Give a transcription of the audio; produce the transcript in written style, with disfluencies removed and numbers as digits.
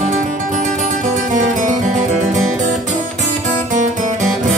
(no speech)